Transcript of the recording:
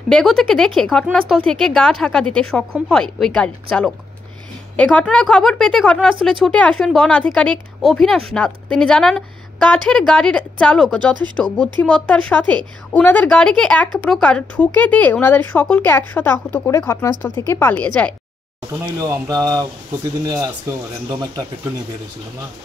বেগতিকে দেখে ঘটনাস্থল থেকে গা ঢাকা দিতে সক্ষম হয় ওই গাড়ির চালক। এ ঘটনার খবর পেতে ঘটনাস্থলে ছুটে আসেন বন আধিকারিক অভিনাশ নাথ। তিনি জানান, কাঠের গাড়ির চালক যথেষ্ট বুদ্ধিমত্তার সাথে ওনাদের গাড়িকে এক প্রকার ঠুকে দিয়ে ওনাদের সকলকে একসাথে আহত করে ঘটনাস্থল থেকে পালিয়ে যায়। ঘটনা হইলো, আমরা প্রতিদিনে আজকে র্যান্ডম একটা পেট্রোল নিয়ে বেরিয়েছিল না।